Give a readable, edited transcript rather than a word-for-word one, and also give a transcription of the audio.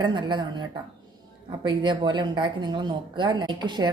നല്ലതാണ് കേട്ടോ. അപ്പോൾ ഇതേപോലെ ഉണ്ടാക്കി നിങ്ങൾ നോക്കുക. Like, share.